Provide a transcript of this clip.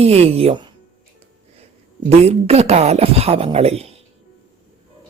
ദീർഘകാലഭാവങ്ങളിൽ.